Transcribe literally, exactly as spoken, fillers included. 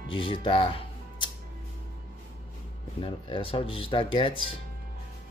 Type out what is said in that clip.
Digitar, era só digitar get.